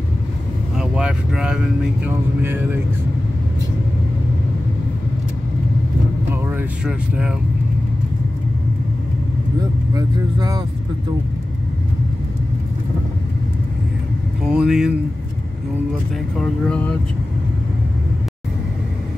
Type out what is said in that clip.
My wife driving me, causing me headaches. Already stressed out. Yep, right there's the hospital. Yeah, pulling in, going to that car garage.